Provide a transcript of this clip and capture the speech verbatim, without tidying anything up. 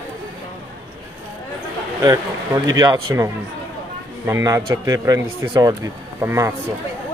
Ecco, non gli piacciono. Mannaggia a te, prendi sti soldi, t'ammazzo.